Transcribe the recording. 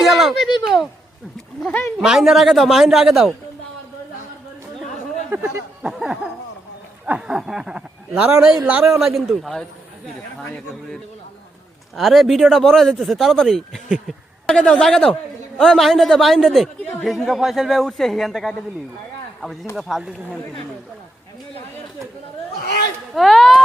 গেল। মাহিন্দ্রার আগে দাও, মাহিন্দ্র আগে দাও। লারাও নেই, লারাও না কিন্তু। আরে ভিডিওটা বড় হয়ে যেতেছে, তাড়াতাড়ি আগে দাও, আগে দাও। ওই মাহিন্দ্র দে, মাহিন্দ্র দে। যেসুমকা ফয়সাল ভাই উঠছে হেনতে কাটে দিলি, আবার যেসুমকা ফাল দিছে হেনতে দিলি।